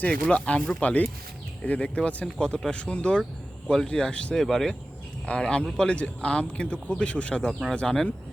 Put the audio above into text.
এগুলো আম্রপালি, এই যে দেখতে পাচ্ছেন কতটা সুন্দর কোয়ালিটি আসছে এবারে। আর আম্রপালি যে আম কিন্তু খুবই সুস্বাদু, আপনারা জানেন।